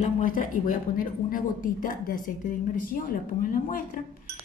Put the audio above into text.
La muestra y voy a poner una gotita de aceite de inmersión, la pongo en la muestra.